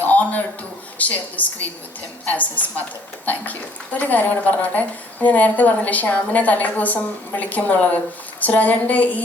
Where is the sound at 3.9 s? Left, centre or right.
Left.